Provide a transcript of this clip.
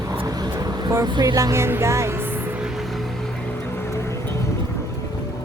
For free lang yan, guys.